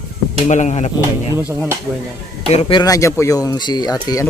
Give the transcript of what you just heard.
Lima lang ang hanap buhay niya. Lima ang hanap buhay niya. Pero nandiyan po yung si ate, ano.